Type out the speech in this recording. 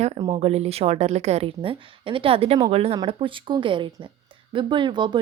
മുകളിൽ ഷോൾഡറിൽ കയറിയിരുന്ന്. എന്നിട്ട് അതിന്റെ മുകളിൽ നമ്മുടെ പുച്കും കയറിയിരുന്ന്. വിബിൾ വൊബിൾ.